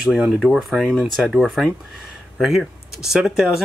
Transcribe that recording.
Usually on the door frame, inside door frame, right here. 7,000.